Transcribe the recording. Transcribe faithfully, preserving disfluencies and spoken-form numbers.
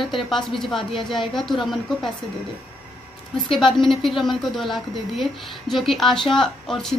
तेरे पास भिजवा दिया जाएगा, तू रमन को पैसे दे दे। उसके बाद मैंने फिर रमन को दो लाख दे दिए, जो कि आशा और।